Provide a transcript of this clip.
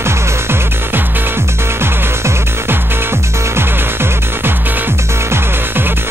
(no speech)